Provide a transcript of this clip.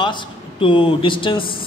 Asked to distance.